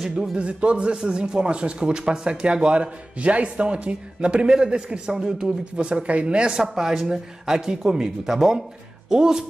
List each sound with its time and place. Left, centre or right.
0.1 s speech: centre
6.7 s speech: centre